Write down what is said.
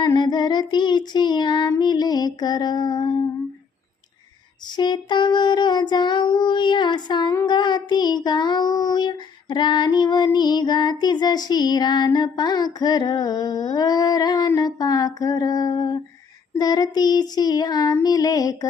धरतीची आम्ही लेकर. शेतावर जाऊया, सांगाती गाऊया, राणीवनी गाती जशी रान पाखर, रान पाखर. धरतीची आम्ही लेकर.